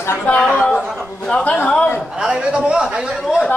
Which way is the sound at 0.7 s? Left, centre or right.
Centre.